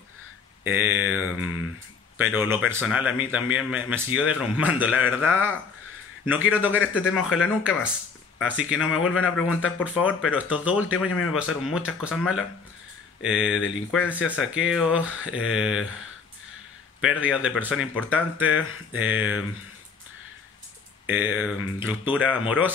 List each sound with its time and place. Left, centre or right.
0.7 s a man's voice: centre
8.8 s speech: left
9.2 s a man's voice: centre
12.0 s a man's voice: centre
17.0 s a man's voice: centre
21.1 s a man's voice: centre